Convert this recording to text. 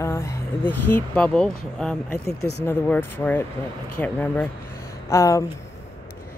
The heat bubble. I think there's another word for it, but I can't remember.